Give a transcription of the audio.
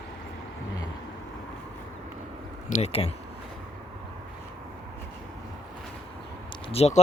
Lekin.